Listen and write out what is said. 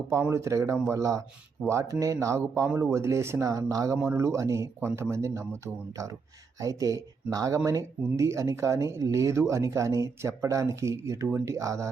పాములు తిరగడం వల్ల వాటినే నాగుపాములు వదిలేసిన నాగమణులు అని కొంతమంది నమ్ముతూ ఉంటారు. అయితే నాగమణి ఉంది అని కానీ లేదు అని కానీ చెప్పడానికి ఎటువంటి ఆధారం.